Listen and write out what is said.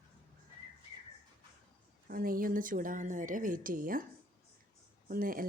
ആ നെയ്യൊന്ന് ചൂടാവുന്നവരെ വെയിറ്റ് ചെയ്യുക. ഒന്ന്.